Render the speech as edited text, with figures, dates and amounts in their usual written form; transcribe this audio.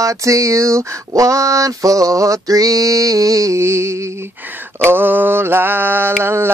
To you, 1, 4, 3. Oh la la la.